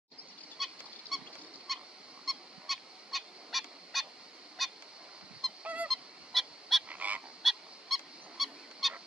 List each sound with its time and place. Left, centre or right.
0.6 s goose: centre
5.6 s goose: right
5.9 s goose: centre
6.9 s goose: right
7.4 s goose: centre